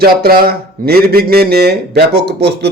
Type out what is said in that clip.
যাত্রা নির্বিঘ্নে নিয়ে ব্যাপক প্রস্তুতি।